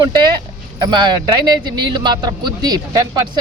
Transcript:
ఉంటే డ్రైనేజీ నీళ్లు మాత్రం కొద్ది 10%